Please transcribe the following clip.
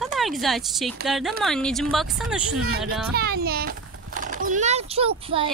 Ne kadar güzel çiçekler değil mi anneciğim? Baksana şunlara. Bir tane. Bunlar çok var.